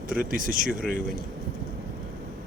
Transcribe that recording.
3000 гривень.